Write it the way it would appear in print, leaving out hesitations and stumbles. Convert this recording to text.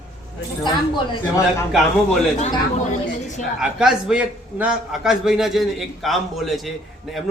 કામ બોલે છે. એમના કામો બોલે છે. કામ બોલે છે. આકાશભાઈના જે એક કામ બોલે છે ને એમનું.